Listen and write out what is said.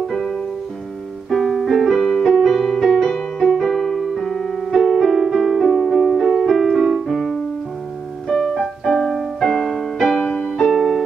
(no speech)